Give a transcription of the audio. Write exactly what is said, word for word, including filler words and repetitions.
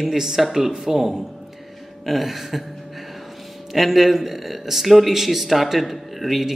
In this subtle form. Uh, and uh, slowly she started reading.